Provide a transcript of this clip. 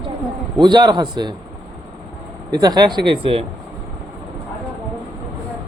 উজার কাছে। এটা খেয়ে শিখাইছে।